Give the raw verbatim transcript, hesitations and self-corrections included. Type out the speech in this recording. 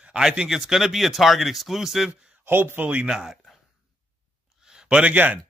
I think it's gonna be a Target exclusive. Hopefully not. But again,